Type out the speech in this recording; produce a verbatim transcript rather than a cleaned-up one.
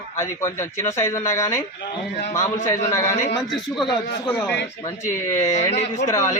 అది కొంచెం చిన్న సైజు ఉన్నా కానీ, మామూలు సైజు ఉన్నా కానీ మంచి సుఖ సుఖ కావాలి. మంచి ఎండి తీసుకురావాలి.